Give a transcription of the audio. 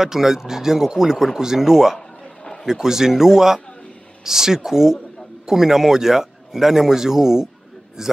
Tuna jengo kuu liko ni kuzindua siku 11 ndani ya mwezi huu za.